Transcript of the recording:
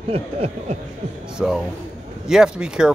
So you have to be careful.